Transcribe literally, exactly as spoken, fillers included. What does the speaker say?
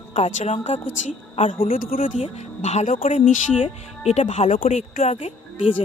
কাঁচা লঙ্কা কুচি আর হলুদ গুঁড়ো দিয়ে ভালো করে মিশিয়ে এটা ভালো করে একটু আগে ভেজে।